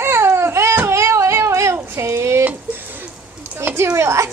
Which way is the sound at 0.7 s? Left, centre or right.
Right.